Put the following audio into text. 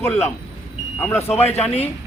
করলাম। আমরা সবাই জানি।